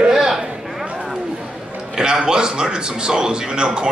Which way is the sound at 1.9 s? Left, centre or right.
Right.